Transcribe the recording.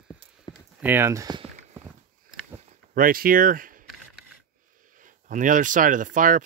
And right here on the other side of the